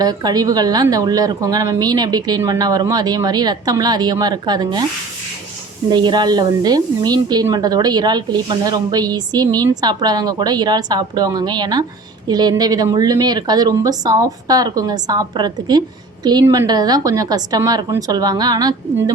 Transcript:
கழிவுகள்லாம் இந்த உள்ளே இருக்குங்க. நம்ம மீனை எப்படி க்ளீன் பண்ணால் வருமோ அதே மாதிரி ரத்தம்லாம் அதிகமாக இருக்காதுங்க. இந்த இறாலில் வந்து மீன் க்ளீன் பண்ணுறதோட இறால் க்ளீன் பண்ணுறது ரொம்ப ஈஸி. மீன் சாப்பிடாதவங்க கூட இறால் சாப்பிடுவாங்கங்க. ஏன்னா இதில் எந்த வித முள்ளுமே இருக்காது. ரொம்ப சாஃப்டாக இருக்குங்க சாப்பிட்றதுக்கு. க்ளீன் பண்ணுறது தான் கொஞ்சம் கஷ்டமாக இருக்கும்னு சொல்லுவாங்க. ஆனால் இந்த